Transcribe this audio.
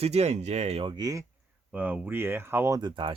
드디어 이제 여기 우리의 하워드.